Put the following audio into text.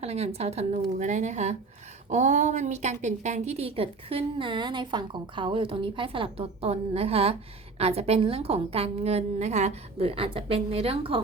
พลังงานชาวธนูก็ได้นะคะ โอ้ มันมีการเปลี่ยนแปลงที่ดีเกิดขึ้นนะ ในฝั่งของเขาหรือตรงนี้ไพ่สลับตัวตนนะคะ อาจจะเป็นเรื่องของการเงินนะคะ หรืออาจจะเป็นในเรื่องของ